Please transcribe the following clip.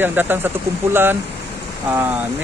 Yang datang satu kumpulan.